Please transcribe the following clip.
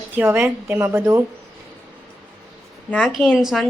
હવે તેમાં બધું નાખીને.